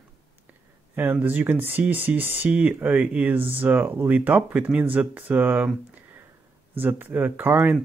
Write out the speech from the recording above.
And as you can see, CC is lit up. It means that that current